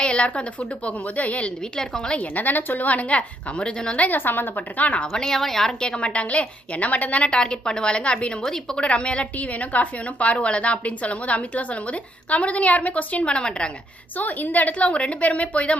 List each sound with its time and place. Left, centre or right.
0.0 s a sound: left
0.9 s a woman's voice: left; by 2.1 s centre
2.1 s a woman's voice: left
4.2 s a woman's voice: left
4.8 s a woman's voice: left
5.1 s a woman's voice: centre
5.8 s a woman's voice: left
7.3 s a woman's voice: centre
8.4 s a woman's voice: centre
14.2 s a woman's voice: left